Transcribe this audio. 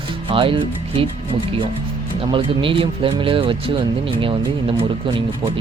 Oil heat முக்கியம். நம்மளுக்கு medium ஃப்ளேமில் வச்சு வந்து நீங்கள் வந்து இந்த முறுக்கு நீங்கள் போட்டு.